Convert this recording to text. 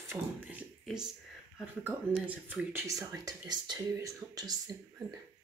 Form is I'd forgotten there's a fruity side to this too, it's not just cinnamon.